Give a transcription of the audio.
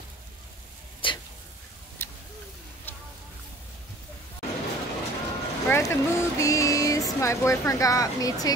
We're at the movies. My boyfriend got me tickets.